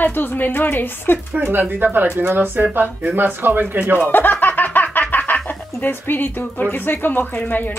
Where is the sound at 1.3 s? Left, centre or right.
Right.